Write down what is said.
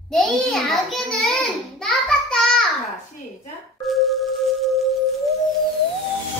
내 아기는 나봤다. 자, 시작.